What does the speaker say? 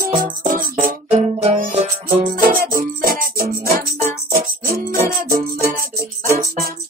Dum bam bam, dum bam bam.